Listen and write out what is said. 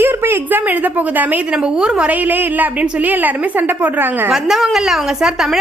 வெளியூர் போய் எக்ஸாம் எழுத போகுதாமே, இது நம்ம ஊர் முறையிலே இல்ல அப்படின்னு சொல்லி எல்லாருமே சண்டை போடுறாங்க. வந்தவங்கல்ல அவங்க சார் தமிழ.